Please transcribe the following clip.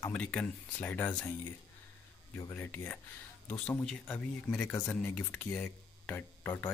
American sliders हैं ये जो वैरायटी है। दोस्तों मुझे अभी एक मेरे कज़न ने गिफ्ट किया है टॉर्टॉइज।